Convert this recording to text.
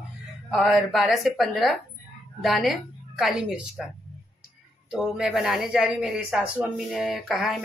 और 12 से 15 दाने काली मिर्च का। तो मैं बनाने जा रही हूँ। मेरी सासू अम्मी ने कहा है।